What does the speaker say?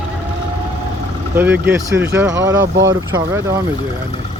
Tabii gezdiriciler hala bağırıp çağırmaya devam ediyor yani.